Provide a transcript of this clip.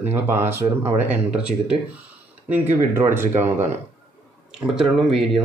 നിങ്ങൾ പാസ്വേഡും അവിടെ എന്റർ ചെയ്തിട്ട് നിങ്ങൾക്ക് വിഡ്രോ അടിച്ചെടുക്കാവുന്നതാണ്. അപ്പോൾ ഇത്രയുള്ളൂ വീഡിയോ.